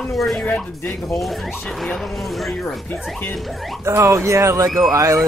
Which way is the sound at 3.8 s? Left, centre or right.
Right.